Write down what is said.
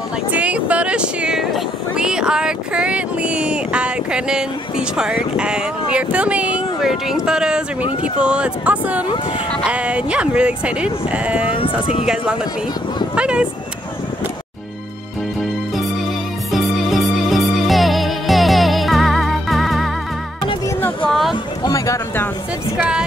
Doing photo shoot. We are currently at Crandon Beach Park and we are filming, we're doing photos, we're meeting people, it's awesome. And yeah, I'm really excited, and so I'll take you guys along with me. Bye guys! Wanna be in the vlog? Oh my god, I'm down. Subscribe.